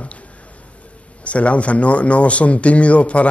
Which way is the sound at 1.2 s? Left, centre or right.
Left.